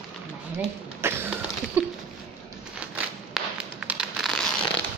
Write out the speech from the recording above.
Mày đây.